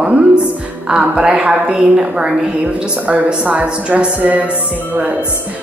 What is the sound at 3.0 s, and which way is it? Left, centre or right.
Speech, right.